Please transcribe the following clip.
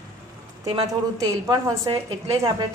તેમાં થોડું તેલ પણ હશે, એટલે જ આપણે.